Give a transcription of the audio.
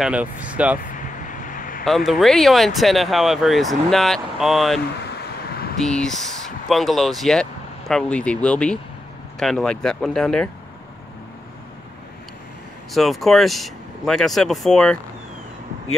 Kind of stuff. The radio antenna, however, is not on these bungalows yet. Probably they will be. Kind of like that one down there. So, of course, like I said before, you